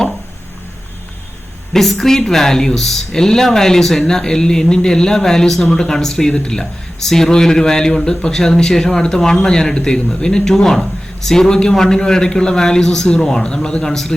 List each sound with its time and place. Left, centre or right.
1.7 s speech: centre